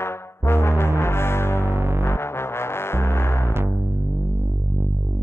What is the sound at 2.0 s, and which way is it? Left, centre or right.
Music, left.